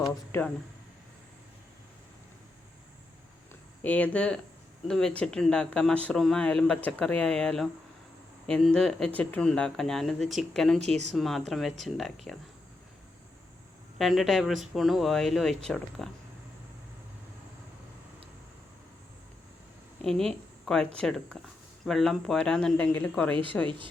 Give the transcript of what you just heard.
സോഫ്റ്റുമാണ്. ഏത് ഇതും വെച്ചിട്ടുണ്ടാക്കാം. മഷ്റൂം ആയാലും പച്ചക്കറി ആയാലും എന്ത് വെച്ചിട്ടും ഉണ്ടാക്കാം. ഞാനിത് ചിക്കനും ചീസും മാത്രം വെച്ചുണ്ടാക്കിയത്. 2 table spoon oil ഒഴിച്ച് കൊടുക്കാം. ഇനി കുഴച്ചെടുക്കുക. വെള്ളം പോരാന്നുണ്ടെങ്കിൽ കുറേശ്ശെ ഒഴിച്ച്.